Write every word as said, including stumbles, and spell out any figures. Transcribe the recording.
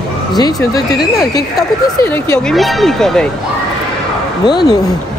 Gente, eu não tô entendendo nada. O que que tá acontecendo aqui? Alguém me explica, velho. Mano.